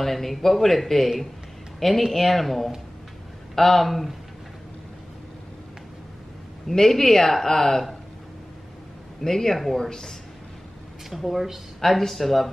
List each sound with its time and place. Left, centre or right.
0.0 s speech: centre
6.7 s speech: centre
9.2 s speech: centre
11.1 s speech: centre